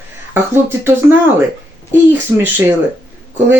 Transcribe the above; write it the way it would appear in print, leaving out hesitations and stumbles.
А хлопці то знали і їх смішили. Коли